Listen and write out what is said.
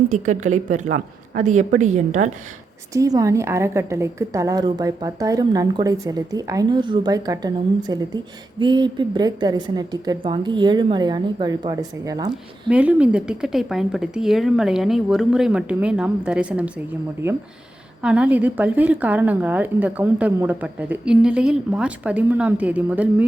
டிக்கெட்களை பெறலாம். அது எப்படி என்றால், ஸ்ரீவாணி அறக்கட்டளைக்கு தலா ரூபாய் 10,000 நன்கொடை செலுத்தி 500 ரூபாய் கட்டணமும் செலுத்தி VIP break தரிசன டிக்கெட் வாங்கி ஏழுமலையானை வழிபாடு செய்யலாம். மேலும் இந்த டிக்கெட்டை பயன்படுத்தி ஏழுமலையானை ஒரு முறை மட்டுமே நாம் தரிசனம் செய்ய முடியும். ஆனால் இது பல்வேறு காரணங்களால் இந்த கவுண்டர் மூடப்பட்டது. இந்நிலையில் மார்ச் 13ஆம் தேதி முதல்.